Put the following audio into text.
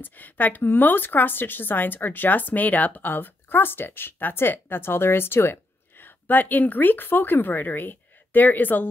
In fact, most cross stitch designs are just made up of cross stitch. That's it. That's all there is to it. But in Greek folk embroidery, there is a